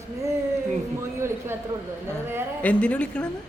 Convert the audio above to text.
മോങ്ങി വിളിക്കും, അത്രേ ഉള്ളൂ. അല്ലാതെ വേറെ. എന്തിനു വിളിക്കണെന്ന്?